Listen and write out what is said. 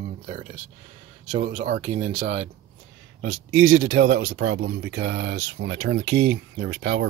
There it is. So it was arcing inside. It was easy to tell that was the problem because when I turned the key, there was power.